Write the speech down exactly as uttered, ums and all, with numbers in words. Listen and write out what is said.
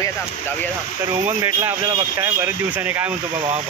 जाऊया. तर रोमन भेटला आपल्याला, बघताय बरेच दिवसाने. काय म्हणतो बाबा?